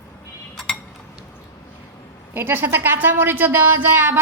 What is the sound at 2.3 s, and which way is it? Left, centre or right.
A woman's voice, right.